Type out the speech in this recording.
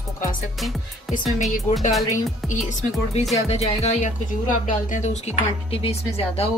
को खा सकते हैं। इसमें मैं ये गुड़ डाल रही हूँ, इसमें गुड़ भी ज़्यादा जाएगा या खजूर आप डालते हैं तो उसकी क्वांटिटी भी इसमें ज़्यादा।